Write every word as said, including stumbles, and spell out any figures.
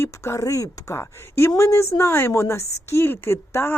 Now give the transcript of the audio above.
Рибка, рибка. І ми не знаємо, наскільки та.